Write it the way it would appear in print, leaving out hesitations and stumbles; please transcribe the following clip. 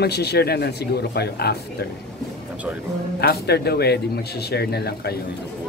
Mag-share na lang siguro kayo after. I'm sorry po. After the wedding, mag-share na lang kayo. Hindi ko po.